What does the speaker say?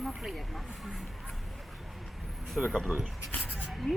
Co wykablujesz?